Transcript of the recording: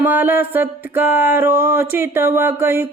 ಕಮಲ ಸತ್ಕಾರೋಚಿತವ ಕೈ.